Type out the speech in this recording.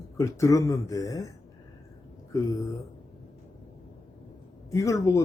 그걸 들었는데 이걸 보고.